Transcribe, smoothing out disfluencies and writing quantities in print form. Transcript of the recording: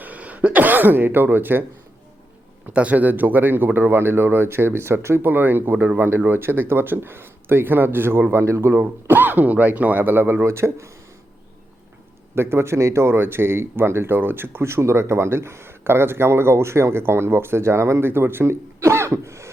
এটাও রয়েছে। তার সাথে জোকার ইনকিউবেটর বান্ডিলও রয়েছে, মিস্টার ট্রিপলার ইনকিউবেটর বান্ডিল রয়েছে, দেখতে পাচ্ছেন। তো এখানে যে সকল বান্ডিলগুলো right now available রয়েছে, দেখতে পাচ্ছেন, এইটাও রয়েছে, এই বান্ডিলটাও রয়েছে। খুব সুন্দর একটা বান্ডিল। কার কাছে কেমন লাগে অবশ্যই আমাকে কমেন্ট বক্সে জানাবেন। দেখতে পাচ্ছেন।